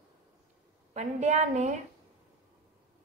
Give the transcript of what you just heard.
પંડ્યાને.